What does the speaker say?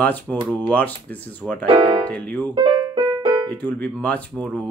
Much more worse. This is what I can tell you. It will be much more.